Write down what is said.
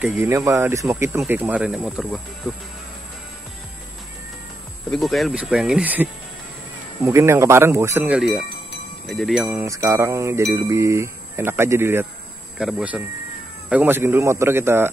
Kayak gini apa di smoke hitam kayak kemarin ya motor gua tuh. Tapi gua kayaknya lebih suka yang ini sih. Mungkin yang kemarin bosen kali ya. Nah, jadi yang sekarang jadi lebih enak aja dilihat karena bosen. Ayo gua masukin dulu motor, kita.